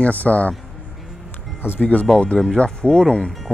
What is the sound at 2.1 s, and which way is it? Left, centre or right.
Speech, centre.